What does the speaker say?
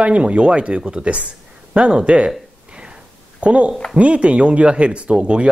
にも弱いということです。なので、この 2.4GHz と 5GHz。